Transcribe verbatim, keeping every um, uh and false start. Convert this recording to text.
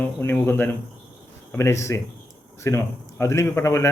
ഉണ്ണി മുകുന്ദനും അഭിനയിച്ച സിനിമ. അതിലും ഈ പറഞ്ഞ പോലെ.